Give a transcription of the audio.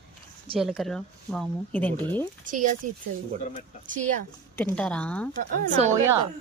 జీలకర్ర, వాము. ఇదేంటి? Chia seeds. Chia. తింటారా? సోయా.